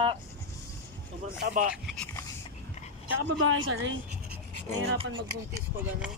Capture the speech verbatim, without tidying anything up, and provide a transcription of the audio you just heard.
Sobrang taba. Tsaka babae kasi. Nahihirapan magbuntis pag ano.